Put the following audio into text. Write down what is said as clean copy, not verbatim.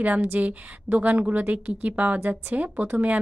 যে দোকানগুলোতে কি কি পাওয়া যাচ্ছে। প্রথমে।